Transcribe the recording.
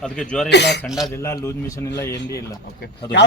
ಅದಕ್ಕೆ ಜ್ವರ ಇಲ್ಲ, ಸಂಡಾದಿಲ್ಲ, ಲೂಸ್ ಮೋಷನ್ ಇಲ್ಲ, ಏನ್ ಇಲ್ಲ. ಅದು.